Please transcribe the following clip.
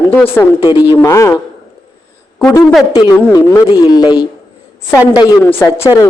சந்தோஷம் தெரியுமா? குடும்பத்திலும் நிம்மதி இல்லை. சண்டையும் சச்சரவு.